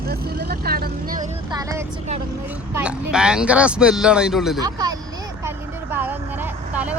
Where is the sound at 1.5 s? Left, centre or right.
Centre.